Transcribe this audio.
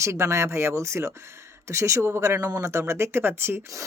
আশিক বানায়া ভাইয়া বলছিল। তো সেই সব উপকারের নমুনা তো আমরা দেখতে পাচ্ছি।